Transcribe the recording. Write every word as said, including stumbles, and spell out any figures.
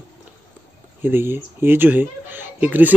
ये देखिए, ये जो है ये ग्रीसिंग।